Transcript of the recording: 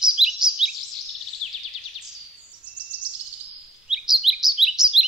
(no speech)